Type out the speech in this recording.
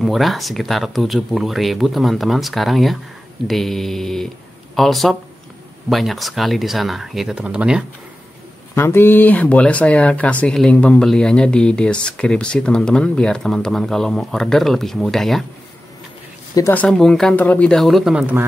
Murah, sekitar 70.000 teman-teman sekarang ya. Di Allshop banyak sekali di sana gitu teman-teman ya. Nanti boleh saya kasih link pembeliannya di deskripsi teman-teman, biar teman-teman kalau mau order lebih mudah ya. Kita sambungkan terlebih dahulu teman-teman.